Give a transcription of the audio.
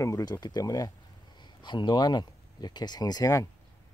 물을 줬기 때문에 한동안은 이렇게 생생한.